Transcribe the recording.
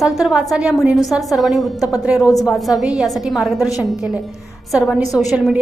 तर वाचाल या म्हणीनुसार सर्वांनी वृत्तपत्रे रोज वाचावी यासाठी मार्गदर्शन केले. सर्वांनी सोशल मीडिया.